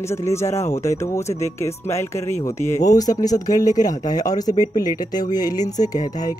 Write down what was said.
साथ ले जा रहा होता है तो वो उसे देख के स्माइल कर रही होती है। वो उसे अपने साथ घर लेकर आता है और उसे बेड पे लेटते हुए लिन से कहता है।